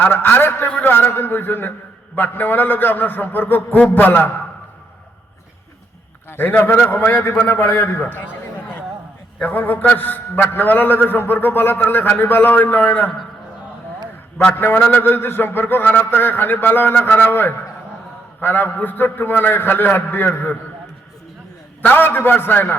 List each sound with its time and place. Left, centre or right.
0.0 s a man's voice: left
6.3 s a man's voice: left
8.1 s chatter: left
9.4 s a man's voice: left
14.5 s a man's voice: left
14.8 s a man's voice: left
21.8 s a man's voice: left